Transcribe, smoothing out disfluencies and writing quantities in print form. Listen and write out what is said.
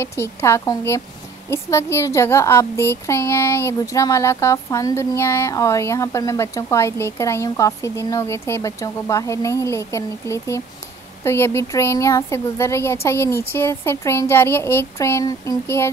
ठीक ठाक होंगे। इस वक्त ये जो जगह आप देख रहे हैं ये गुजरांवाला का फ़न दुनिया है और यहाँ पर मैं बच्चों को आज लेकर आई हूँ। काफ़ी दिन हो गए थे बच्चों को बाहर नहीं लेकर निकली थी। तो ये भी ट्रेन यहाँ से गुजर रही है। अच्छा, ये नीचे से ट्रेन जा रही है, एक ट्रेन इनकी है।